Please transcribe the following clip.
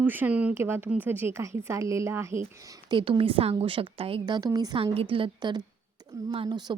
किंवा तुमचं जे काही चाललेलं आहे ते तुम्ही सांगू शकता. एकदा तुम्ही सांगितलं तर माणूस.